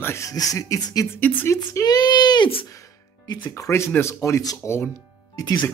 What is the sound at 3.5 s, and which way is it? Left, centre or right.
Speech, left.